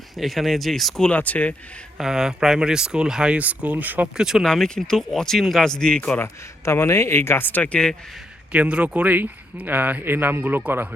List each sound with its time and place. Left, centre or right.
0.2 s speech: centre
1.1 s speech: left
2.0 s speech: centre
3.3 s speech: right
4.2 s speech: centre
4.4 s speech: centre
6.2 s speech: left
7.4 s speech: left
8.5 s speech: right